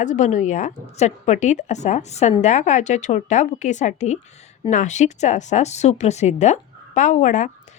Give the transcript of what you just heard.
आज बनवूया चटपटीत असा संध्याकाळच्या छोट्या भुकेसाठी नाशिकचा असा सुप्रसिद्ध पाववडा.